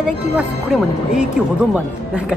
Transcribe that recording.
ただきます。これもね、もう永久保存版です。なんか。